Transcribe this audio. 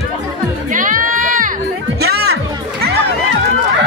Ya! Ya!